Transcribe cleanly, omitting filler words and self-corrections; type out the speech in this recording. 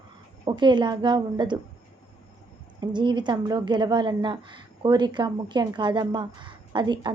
ఒకేలాగా ఉండదు. జీవితంలో గెలవాలన్న కోరిక ముఖ్యం కాదమ్మా. అది.